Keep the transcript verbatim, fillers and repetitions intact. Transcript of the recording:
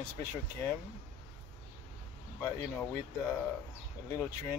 Special game, but you know, with uh, a little training.